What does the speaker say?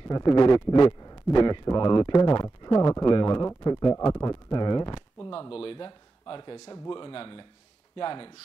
Gerekli demişti bana Luthier ama şu an hatırlayamadım. Çok da atmak istemiyorum. Bundan dolayı da arkadaşlar bu önemli. Yani.